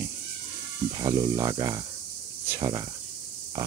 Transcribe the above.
ভালো লাগা ছাড়া।